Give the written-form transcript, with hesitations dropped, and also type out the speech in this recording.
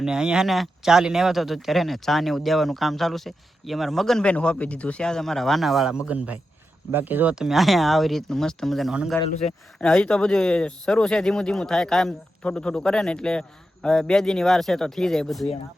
અને અહીંયા હે ને ચા લઈને આવ્યો હતો, તો અત્યારે ને ચા ને એવું દેવાનું કામ ચાલુ છે. એ અમારા મગનભાઈને હોપી દીધું છે. આજે અમારા વાનાવાળા મગનભાઈ. બાકી જો તમે અહીંયા આવી રીતનું મસ્ત મજાનું હણગારેલું છે અને હજી તો બધું શરૂ છે, ધીમું ધીમું થાય, કાયમ થોડું થોડું કરે ને એટલે હવે 2 દીની વાર છે તો થઈ જાય બધું એમ.